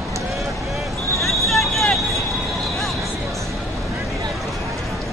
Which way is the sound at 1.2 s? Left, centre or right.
Centre.